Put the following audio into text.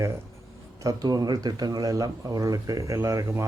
தத்துவங்கள், திட்டங்கள் எல்லாம் அவர்களுக்கு எல்லாருக்கும்.